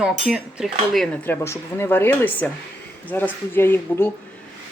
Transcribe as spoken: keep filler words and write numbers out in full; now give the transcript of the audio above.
Ньокі, три хвилини треба, щоб вони варилися. Зараз тут я їх буду.